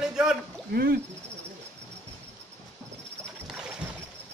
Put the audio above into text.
John.